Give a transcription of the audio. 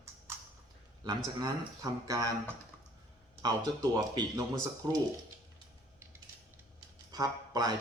หลังจากนั้นทำการ เอาเจ้าตัวปีกนกเมื่อสักครู่ พับปลาย